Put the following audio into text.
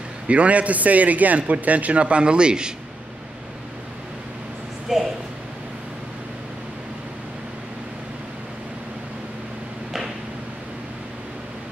You don't have to say it again. Put tension up on the leash. Stay.